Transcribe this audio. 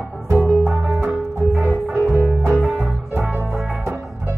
(no speech)